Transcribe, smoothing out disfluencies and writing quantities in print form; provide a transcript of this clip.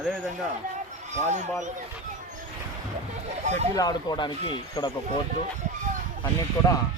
అదేవిధంగా volleyball, shuttle ఆడుకోవడానికి ఇక్కడ ఒక కోర్టు అన్నీ కూడా.